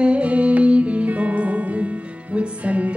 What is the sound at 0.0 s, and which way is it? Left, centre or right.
Music, right.